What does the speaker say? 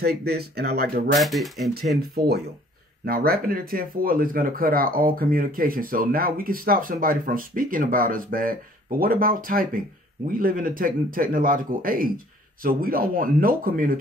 Take this and I like to wrap it in tin foil. Now, wrapping it in tin foil is going to cut out all communication. So now we can stop somebody from speaking about us bad. But what about typing? We live in a technological age. So we don't want no communication.